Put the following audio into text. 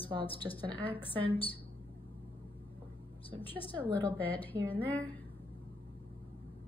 Well, it's just an accent. So just a little bit here and there.